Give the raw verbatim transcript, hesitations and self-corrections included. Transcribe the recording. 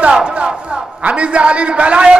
আমি যে আলীর বেলায়েত।